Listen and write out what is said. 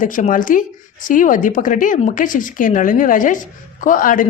ಅಧ್ಯಕ್ಷ ಮಾಲತಿ, ಸಿಇಒ ದೀಪಕ್ ರೆಡ್ಡಿ, ಮುಖ್ಯ ಶಿಕ್ಷಕಿ ನಳಿನಿ ರಾಜೇಶ್, ಕೋ.